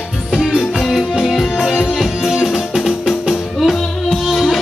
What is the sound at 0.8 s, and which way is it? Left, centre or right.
Music, centre.